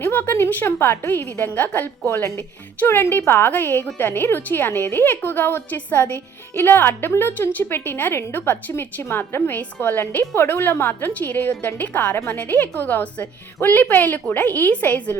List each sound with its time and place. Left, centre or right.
0.0 s a woman's voice: left